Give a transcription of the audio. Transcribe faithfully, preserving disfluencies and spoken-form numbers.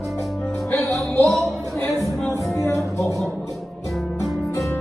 El amor es más que amor.